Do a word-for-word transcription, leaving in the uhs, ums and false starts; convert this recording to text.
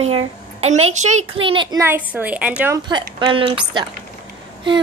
Here. And make sure you clean it nicely and don't put random stuff.